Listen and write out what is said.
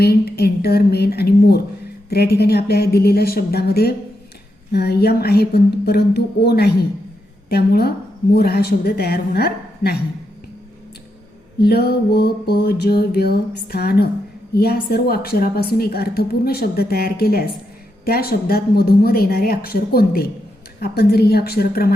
मेंट, enter, main आणि मोर. तर या ठिकाणी आपल्या दिलेल्या शब्दामध्ये यम आहे पण परंतु ओ नाही, त्यामुळं मोर हा शब्द तयार होणार नाही. ल, व, प, ज, व्य, स्थान या सर्व अक्षरापासून एक अर्थपूर्ण शब्द तयार केल्यास त्या शब्दात मधोमध येणारे अक्षर कोणते? आपण जर ही अक्षरक्रमाने